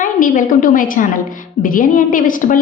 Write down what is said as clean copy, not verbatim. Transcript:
Hi అండి, welcome to my channel. Biryani అంటే ఇష్టపడలేని.